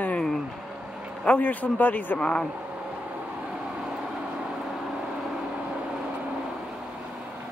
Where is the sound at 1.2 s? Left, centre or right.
Centre.